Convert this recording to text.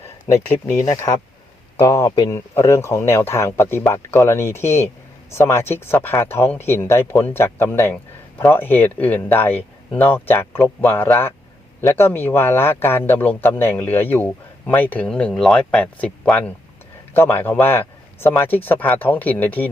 ในคลิปนี้นะครับ ก็เป็นเรื่องของแนวทางปฏิบัติกรณีที่สมาชิกสภาท้องถิ่นได้พ้นจากตำแหน่ง เพราะเหตุอื่นใดนอกจากครบวาระ และก็มีวาระการดำรงตำแหน่งเหลืออยู่ไม่ถึง 180 วัน ก็หมายความว่าสมาชิกสภาท้องถิ่นในที่